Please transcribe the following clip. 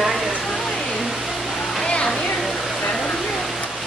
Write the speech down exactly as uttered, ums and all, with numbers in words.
Come here. Stand over here.